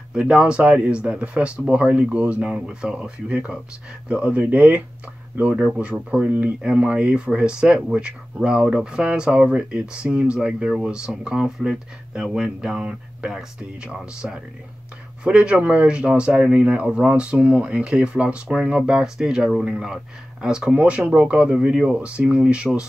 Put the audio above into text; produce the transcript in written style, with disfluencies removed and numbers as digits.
The downside is that the festival hardly goes down without a few hiccups. The other day, Lil Durk was reportedly MIA for his set, which riled up fans. However, it seems like there was some conflict that went down backstage on Saturday. Footage emerged on Saturday night of Ron Sumo and Kay Flock squaring up backstage at Rolling Loud. As commotion broke out, the video seemingly shows